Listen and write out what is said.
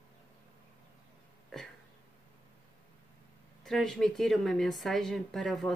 Transmitir uma mensagem para